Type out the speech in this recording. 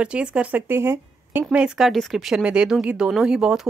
Purchase कर सकते हैं। लिंक मैं इसका डिस्क्रिप्शन में दे दूंगी। दोनों ही बहुत।